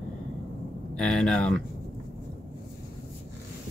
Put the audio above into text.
And